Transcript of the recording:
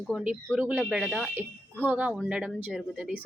అనుకోండి, పురుగుల బెడద ఎక్కువగా ఉండడం జరుగుతుంది.